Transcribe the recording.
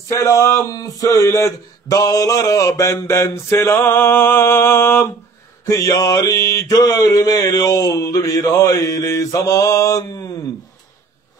Selam söyle dağlara benden selam. Yari görmeli oldu bir hayli zaman.